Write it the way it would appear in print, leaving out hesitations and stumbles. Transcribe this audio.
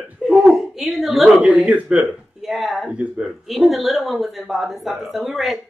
Even the little one. It gets better. Yeah. It gets better. Even the little one was involved in something. So we were at